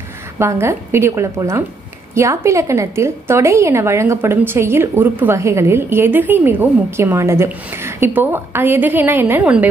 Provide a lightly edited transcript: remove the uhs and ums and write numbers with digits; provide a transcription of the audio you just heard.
வாங்க வீடியோக்குள்ளே போகலாம். யாப்பிலக்கணத்தில் தொடை என வழங்கப்படும் செய்யுள் உறுப்பு வகைகளில் எதுகை மிகவும் முக்கியமானது. இப்போ அது எதுகைனா என்னன்னு ஒன் பை